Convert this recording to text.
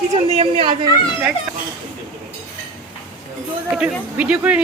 পিছন দিয়ে এমনি আছে, দেখ। একটু ভিডিও করে।